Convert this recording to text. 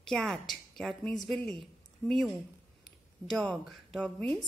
Cat, cat means billi. Mew. Dog, dog means